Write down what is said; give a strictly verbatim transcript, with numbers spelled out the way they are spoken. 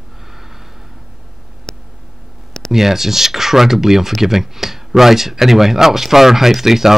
Yeah, it's incredibly unforgiving. Right, anyway, that was Fahrenheit three thousand.